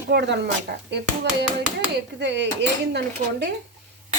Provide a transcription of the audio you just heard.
కూడదనమాట. ఎక్కువగా ఏమైతే ఎక్కితే ఏగిందనుకోండి.